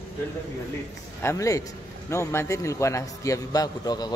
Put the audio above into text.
Tell them you're late. I'm late. No, manze nilikuwa nasikia vibaya kutoka.